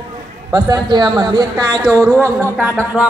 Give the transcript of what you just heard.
បើសិនជាមិនមានការចូលរួមនិងការដឹកនាំ។